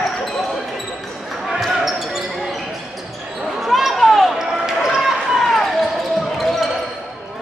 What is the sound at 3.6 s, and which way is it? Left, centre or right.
Basketball bounce, centre.